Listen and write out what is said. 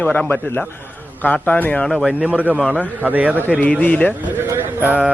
വരാൻ പറ്റില്ല. കാട്ടാനയാണ്, വന്യമൃഗമാണ്. അത് ഏതൊക്കെ രീതിയിൽ.